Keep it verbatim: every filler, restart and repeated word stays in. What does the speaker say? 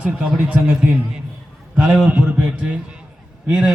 கபடி சங்கத்தின் தலைவர் பொறுப்பேற்று வீர.